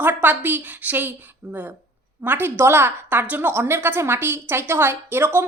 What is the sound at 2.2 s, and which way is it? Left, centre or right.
A woman's voice, right.